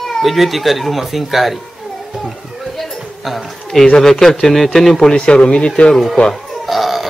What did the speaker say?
Ɓe joyti kadi ɗuma finkaari. Ah. Et ils avaient quelle tenue? Tenue policière ou militaire ou quoi? Ah.